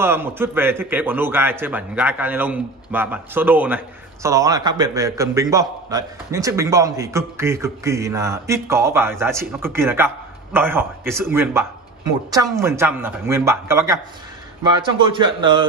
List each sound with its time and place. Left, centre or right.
0.0 s a man's voice: centre